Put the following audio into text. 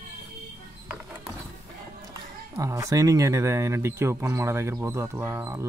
Signing ಏನಿದೆ, ಏನು ಡಿಕ್ಕಿ ಓಪನ್ ಮಾಡೋದಾಗಿರ್ಬೋದು ಅಥವಾ.